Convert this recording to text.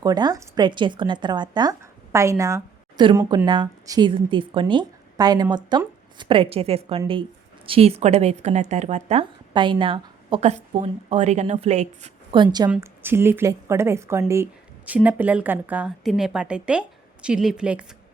కూడా స్ప్రెడ్ చేసుకున్న తర్వాత పైన తురుముకున్న చీజ్ని తీసుకొని పైన మొత్తం స్ప్రెడ్ చేసేసుకోండి. చీజ్ కూడా వేసుకున్న తర్వాత పైన ఒక spoon oregano flakes, కొంచెం చిల్లీ ఫ్లేక్స్ కూడా వేసుకోండి. చిన్నపిల్లలు కనుక తినేపాటైతే చిల్లీ ఫ్లేక్స్.